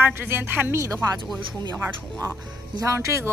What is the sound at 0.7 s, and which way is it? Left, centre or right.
Speech, right.